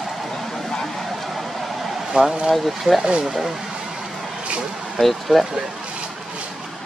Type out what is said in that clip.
ខ្លាំងហើយគេធ្លាក់នេះទៅហើយធ្លាក់។